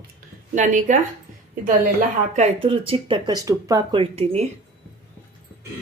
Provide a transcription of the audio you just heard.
ನಾನೀಗ ಇದರಲ್ಲೆಲ್ಲ ಹಾಕಾಯಿತು. ರುಚಿಗೆ ತಕ್ಕಷ್ಟು ಉಪ್ಪು ಹಾಕ್ಕೊಳ್ತೀನಿ.